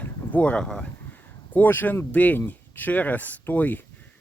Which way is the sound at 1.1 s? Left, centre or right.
Left.